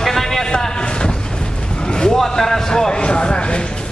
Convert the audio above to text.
На место. Вот, хорошо.